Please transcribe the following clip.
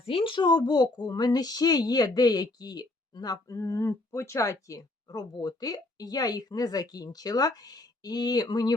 З іншого боку, у мене ще є деякі початі роботи, я їх не закінчила, і мені